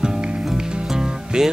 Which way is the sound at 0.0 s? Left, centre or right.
Centre.